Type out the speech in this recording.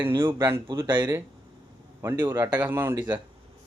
New brand, புது tyre. வண்டி ஒரு அட்டகாசமான வண்டி சார்.